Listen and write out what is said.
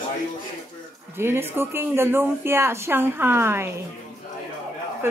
Jean is cooking the lumpia Shanghai.